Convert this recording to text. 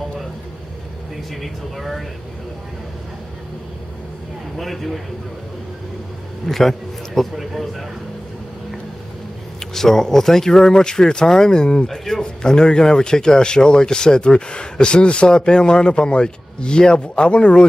All the things you need to learn, and if you want to do it, you'll do it. Okay. That's what it boils down to. So, well, thank you very much for your time, and thank you. I know you're gonna have a kick-ass show. Like I said, as soon as I saw that band lineup, I'm like, yeah, I want to really.